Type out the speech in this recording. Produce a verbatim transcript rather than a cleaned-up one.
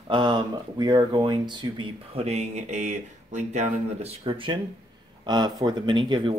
Um, we are going to be putting a link down in the description uh, for the mini giveaway.